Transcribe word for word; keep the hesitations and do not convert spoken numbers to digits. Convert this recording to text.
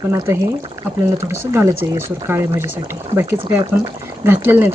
पण आता हे आपल्याला थोडंसं घालायचं आहे येसूर काळ्या भाजीसाठी, बाकीचं काही आपण घातलेलं नाही.